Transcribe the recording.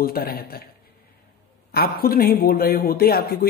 बोलता रहता है। आप खुद नहीं बोल रहे होते, आपकी कोई।